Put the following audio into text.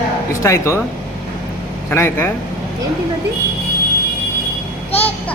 ಇಷ್ಟ ಆಯಿತು, ಚೆನ್ನಾಗೈತೆ. ಏನು ತಿನ್ನತಿ?